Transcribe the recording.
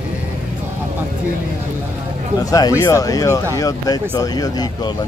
Appartiene alla Ma sai, io dico la